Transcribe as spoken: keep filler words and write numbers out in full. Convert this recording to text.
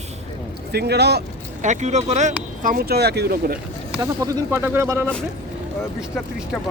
সিঙ্গারাও এক ইউরো করে, সামুচাও এক ইউরো করে। চাচা, প্রতিদিন কয়টা করে বানান আপনি? বিশটা ত্রিশটা।